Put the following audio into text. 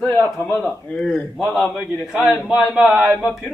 Я тамана. Мала мегири. Хай, май, ма, ай, ма пир.